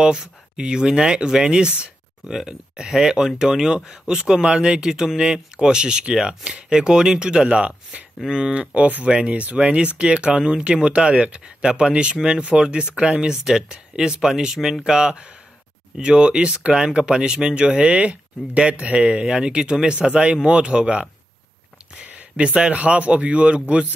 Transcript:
Of Venice है Antonio, उसको मारने की तुमने कोशिश किया। According to the law of Venice, Venice के कानून के मुताबिक, the punishment for this crime is death. इस क्राइम का पनिशमेंट जो है डेथ है, यानी कि तुम्हें सज़ाए मौत होगा। Beside half of your goods।